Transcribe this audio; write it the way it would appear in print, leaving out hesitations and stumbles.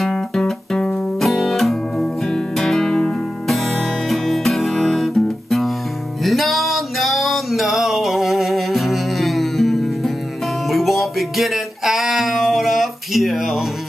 No, no, no. We won't be getting out of here.